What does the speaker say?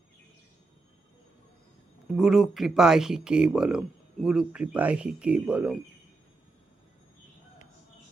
গুরু কৃপা হি কেবলম, গুরু কৃপা হি কেবলম।